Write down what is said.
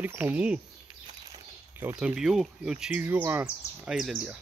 Comum, que é o tambiú, eu tive uma... Aí ele ali, ó.